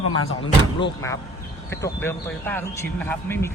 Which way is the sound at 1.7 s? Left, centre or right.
Centre.